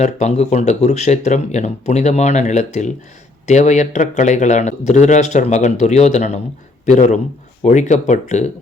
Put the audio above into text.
பங்கு கொண்ட குருக்ஷேத்திரம் எனும் புனிதமான நிலத்தில் தேவையற்ற களைகளான திருதராஷ்டிரர் மகன் துரியோதனனும் பிறரும் ஒழிக்கப்பட்டு.